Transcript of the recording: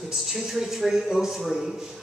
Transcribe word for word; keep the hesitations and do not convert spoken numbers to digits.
It's two three three oh three.